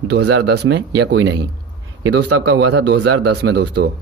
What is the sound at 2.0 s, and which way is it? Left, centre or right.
Speech, right.